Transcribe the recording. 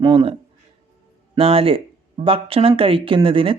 3. 4. ഭക്ഷണം കഴിക്കുന്നതിന്.